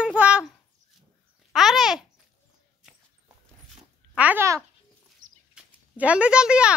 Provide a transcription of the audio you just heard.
तुमको आओ, अरे आ जाओ, जल्दी जल्दी आओ।